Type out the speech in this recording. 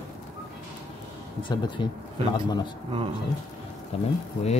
نثبت فين؟ في العظمة نفسها. آه. تمام.